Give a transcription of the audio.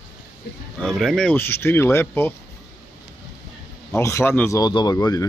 Vreme je u suštini lepo, malo hladno za ovo doba godine.